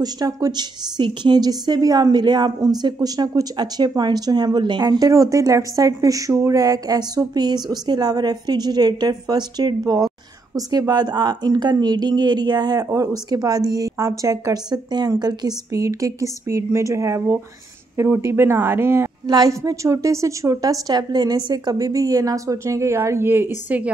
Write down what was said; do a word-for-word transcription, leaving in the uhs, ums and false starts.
कुछ ना कुछ सीखें, जिससे भी आप मिले आप उनसे कुछ ना कुछ अच्छे पॉइंट्स जो हैं वो लें। एंटर होते ही लेफ्ट साइड पे shoe rack, S O Ps, उसके अलावा refrigerator, first aid box, उसके बाद आ, इनका नीडिंग एरिया है। और उसके बाद ये आप चेक कर सकते हैं अंकल की स्पीड के किस स्पीड में जो है वो रोटी बना रहे हैं। लाइफ में छोटे से छोटा स्टेप लेने से कभी भी ये ना सोचें कि यार ये इससे क्या।